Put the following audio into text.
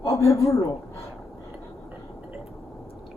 아, 배불러.